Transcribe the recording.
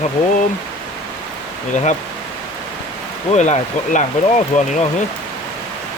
ครับผม นี่นะครับ โอ้ยล่างไปเนาะถั่วนี่เนาะเฮ้ย